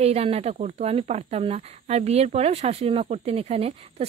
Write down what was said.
এই রান্নাটা করতো, আমি পারতাম না। আর বিয়ের পরেও শাশুড়ি মা করতেন এখানে। তো।